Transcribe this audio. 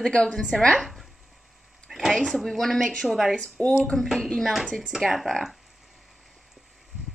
The golden syrup. Okay, so we want to make sure that it's all completely melted together.